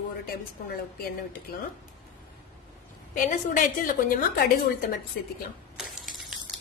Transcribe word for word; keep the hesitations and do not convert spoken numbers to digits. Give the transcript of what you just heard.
ஒரு table spoon அளவுக்கு எண்ணெய் விட்டுக்கலாம். இப்போ எண்ணெய் சூடாயிடுச்சு. இதில் கொஞ்சமாக கடுகு உளுத்தம் பருப்பு சேர்த்திக்கலாம்.